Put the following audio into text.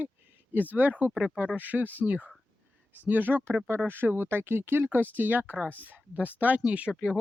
І зверху припорошив сніг. Сніжок припорошив у такій кількості якраз достатній, щоб його.